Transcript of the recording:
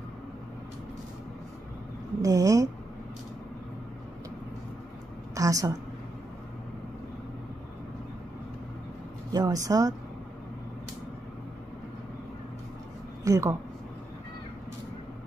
넷, 다섯, 여섯, 일곱.